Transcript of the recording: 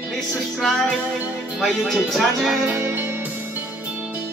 Please subscribe my YouTube channel.